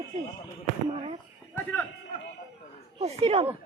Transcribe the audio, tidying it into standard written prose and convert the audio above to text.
Siron.